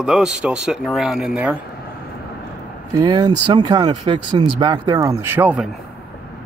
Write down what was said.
Those still sitting around in there. And some kind of fixings back there on the shelving.